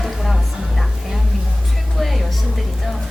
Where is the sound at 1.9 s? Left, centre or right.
Centre.